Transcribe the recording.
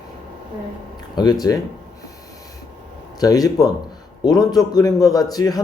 네. 알겠지? 자, 20번. 오른쪽 그림과 같이 한